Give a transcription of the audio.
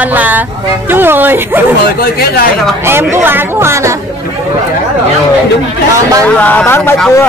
Là chú Mười. Chú Mười coi kiến đây. Em của ba của Hoa nè. Còn bán máy cua.